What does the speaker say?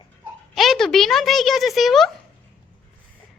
એ તું ભીનો થઈ ગયો છે શિવું.